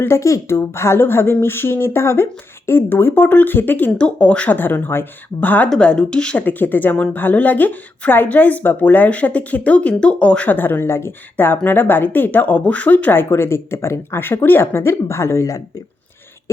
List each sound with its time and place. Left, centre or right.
0.0 s a woman's voice: left
5.7 s speech: centre
6.4 s a woman's voice: left